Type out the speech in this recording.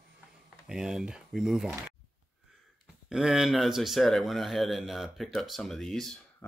And we move on. And then, as I said, I went ahead and picked up some of these.